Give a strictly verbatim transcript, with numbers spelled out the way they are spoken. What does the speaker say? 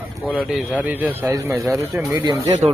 Quality સારી છે, સાઇઝમાં સારું છે, મીડિયમ છે થોડું.